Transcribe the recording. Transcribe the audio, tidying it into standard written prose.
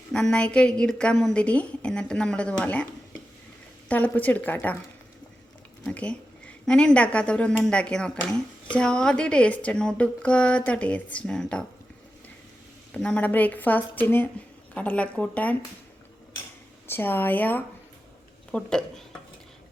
നന്നായി കഴുകിയെടുക്കാം മുന്തിരി. എന്നിട്ട് നമ്മളിതുപോലെ തിളപ്പിച്ചെടുക്കാം കേട്ടോ. ഓക്കെ, അങ്ങനെ ഉണ്ടാക്കാത്തവരൊന്ന് ഉണ്ടാക്കി നോക്കണേ. ജാതി ടേസ്റ്റാണ്, ഒടുക്കാത്ത ടേസ്റ്റാണ് കേട്ടോ. അപ്പം നമ്മുടെ ബ്രേക്ക്ഫാസ്റ്റിന് കടലക്കൂട്ടാൻ, ചായ, പുട്ട്.